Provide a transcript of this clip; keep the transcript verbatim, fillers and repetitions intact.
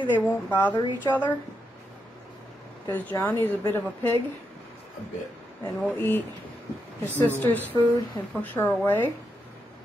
They won't bother each other, because Johnny's a bit of a pig. A bit. And will eat his sister's food and push her away.